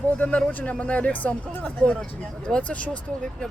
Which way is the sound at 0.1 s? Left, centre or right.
Left.